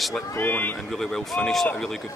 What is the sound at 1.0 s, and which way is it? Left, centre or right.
Speech, centre.